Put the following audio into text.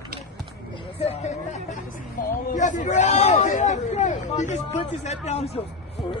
Yes, Greg! He just puts his head down and goes.